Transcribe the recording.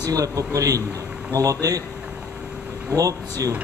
Ціле покоління молодих хлопців.